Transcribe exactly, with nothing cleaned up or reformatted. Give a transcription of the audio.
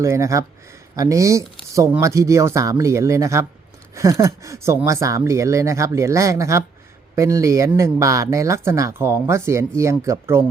เลยนะครับ อันนี้ส่งมาทีเดียว สาม เหรียญเลยนะครับ ส่งมา สาม เหรียญเลยนะครับ เหรียญแรกนะครับ เป็นเหรียญหนึ่งบาทในลักษณะของพระเศียรเอียงเกือบตรง